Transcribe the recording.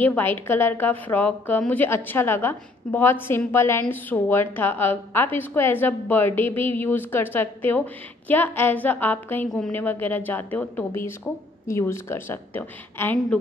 ये white colour का frock मुझे अच्छा लगा, बहुत simple and sober था। आप इसको as a birthday भी यूज़ कर सकते हो या एज अ आप कहीं घूमने वगैरह जाते हो तो भी इसको यूज़ कर सकते हो। एंड।